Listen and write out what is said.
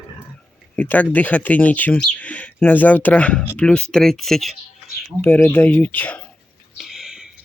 І так дихати нічим. На завтра плюс 30 передають.